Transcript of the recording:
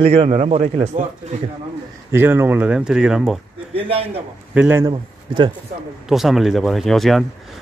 Telegramlar ham bor ekanlar. Bor, Telegram ham bor. Ikkala nomerlarda ham Telegram bor. Beeline bor. Beeline'da bor. Bitta 91 likda bor ekan. Yozgan.